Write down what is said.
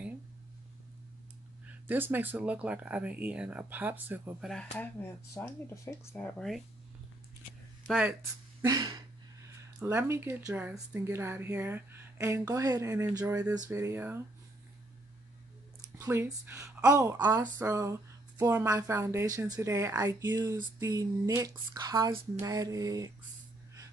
This makes it look like I've been eating a popsicle, but I haven't, so I need to fix that, right? But let me get dressed and get out of here and go ahead and enjoy this video, please. Oh, also, for my foundation today, I used the NYX Cosmetics.